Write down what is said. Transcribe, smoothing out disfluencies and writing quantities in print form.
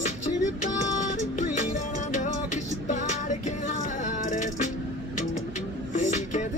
Your body green, and I know 'cause your body can't hide it. And you can't.